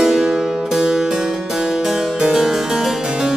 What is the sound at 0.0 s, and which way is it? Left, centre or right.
Music, centre.